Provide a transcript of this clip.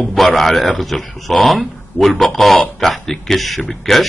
مجبر على أخذ الحصان والبقاء تحت الكش بالكش.